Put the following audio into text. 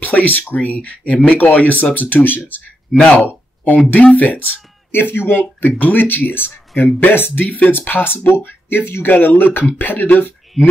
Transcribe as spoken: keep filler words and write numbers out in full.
play screen and make all your substitutions. Now, on defense, if you want the glitchiest and best defense possible, if you got a little competitive